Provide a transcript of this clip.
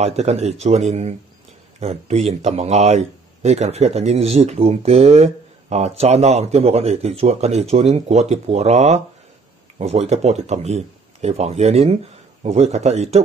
Te kan ei chuanin tui in tam angai. Hei kan hriat angin zik hlum te chana ang te maw kan ei theih chuan kan ei chuanin kua ti puara vawi te pawh ti tam hi. Hei vang hianin vawi khata ei teuh.